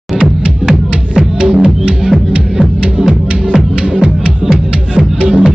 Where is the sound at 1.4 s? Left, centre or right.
Right.